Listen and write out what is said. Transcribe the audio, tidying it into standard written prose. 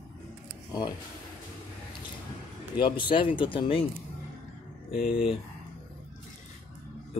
Olha. E observem que eu também eu